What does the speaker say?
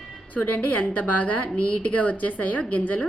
చూడండి ఎంత బాగా నీట్గా వచ్చేసాయో గింజలు.